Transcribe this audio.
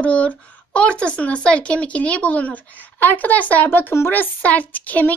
Korur. Ortasında sarı kemik iliği bulunur. Arkadaşlar bakın, burası sert kemik.